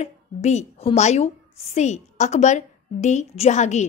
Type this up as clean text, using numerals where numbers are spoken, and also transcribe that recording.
B Humayun, C Akbar, D Jahangir.